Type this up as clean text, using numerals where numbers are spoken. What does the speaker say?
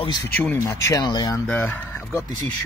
Thanks for tuning my channel, and I've got this issue.